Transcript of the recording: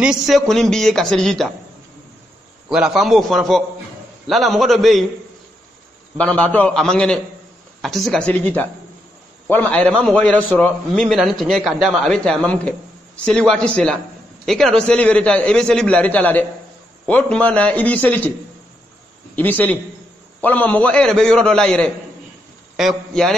Ni se kɔni b'i ye ka seliji ta, wala f'an b'o fana fɔ. Lala mɔgɔ dɔ bɛ yen, banabaatɔ, a man kɛnɛ, a tɛ se ka seliji ta, walima a yɛrɛ ma mɔgɔ yɛrɛ sɔrɔ min bɛ na ni cɛncɛn ye k'a d'a ma, a bɛ tayamamu kɛ. Seli waati sela, i kana to seli bɛ retard, i bɛ seli bila retard la dɛ. O tuma na i b'i seli ten, i b'i seli. Walima mɔgɔ e yɛrɛ bɛ yɔrɔ dɔ la yɛrɛ, yanni.